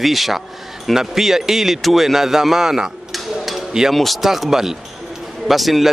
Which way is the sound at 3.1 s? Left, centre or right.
Centre.